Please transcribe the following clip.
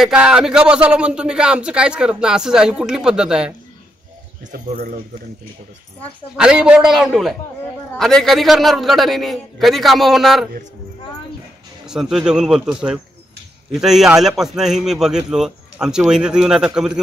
काय आम्ही गप बसालो म्हणून तुम्ही काय आमचं काहीच करत नाही, असंच आहे. ही कुठली पद्धत आहे? बोर्डाला उद्घाटन केलं तेवढंच. अरे ही बोर्ड लावून ठेवलाय. आता हे कधी करणार उद्घाटन? यांनी कधी कामं होणार? संतोष जगून बोलतो साहेब. इथं ही आल्यापासून ही मी बघितलो, आमची वहिनी तर येऊन आता कमीत कमी.